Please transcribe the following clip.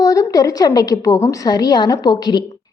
எப்போதும் தெருச்சண்டைக்கு போகும் சரியான போக்கிரி.